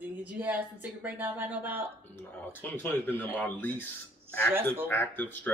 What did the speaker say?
Did you have some secret breakdowns I know about? No, 2020 has been my least active stressful.